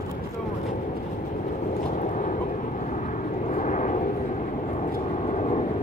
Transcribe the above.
It's on.